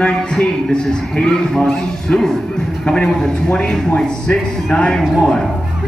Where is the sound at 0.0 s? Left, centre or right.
Centre.